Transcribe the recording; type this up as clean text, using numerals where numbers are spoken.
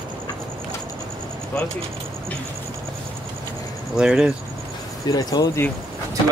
Fuck it. Well, there it is. Dude, I told you. 2